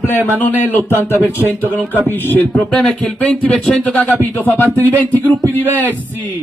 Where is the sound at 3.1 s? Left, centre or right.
Centre.